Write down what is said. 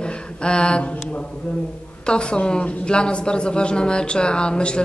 To są dla nas bardzo ważne mecze, a myślę,